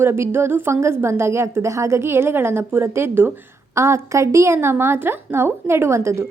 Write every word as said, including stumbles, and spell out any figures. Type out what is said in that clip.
ಬಿದ್ದು ಅದು ಫಂಗಸ್ ಬಂದಾಗೆ ಆಗ್ತದೆ. ಹಾಗಾಗಿ ಎಲೆಗಳನ್ನು ಪೂರ ತೆಗೆದು ಆ ಕಡ್ಡಿಯನ್ನು ಮಾತ್ರ ನಾವು ನೆಡುವಂಥದ್ದು.